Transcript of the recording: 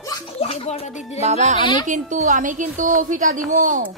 বাবা, আমি কিন্তু ফিটা দিমু।